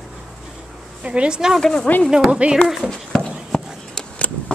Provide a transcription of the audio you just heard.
There it is now gonna ring an elevator.